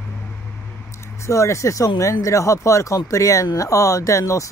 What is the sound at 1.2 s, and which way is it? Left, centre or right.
Speech, left.